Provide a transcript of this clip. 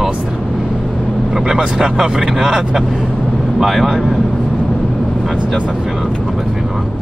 Nostra. Il problema sarà la frenata. Vai, vai, vai. Anzi, già sta frenando. Vabbè, frena, va.